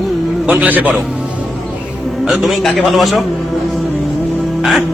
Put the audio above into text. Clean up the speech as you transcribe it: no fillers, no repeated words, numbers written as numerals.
কোন ক্লাসে পড়ো? আচ্ছা, তুমি কাকে ভালোবাসো? হ্যাঁ?